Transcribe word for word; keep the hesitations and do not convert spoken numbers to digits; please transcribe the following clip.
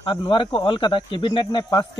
और नोआ रे को ऑल कदा कैबिनेट ने पास।